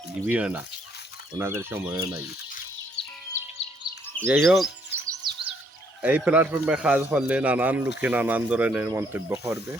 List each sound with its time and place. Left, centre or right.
0.2 s speech: centre
4.3 s speech: centre
5.0 s chirp: centre
6.0 s speech: centre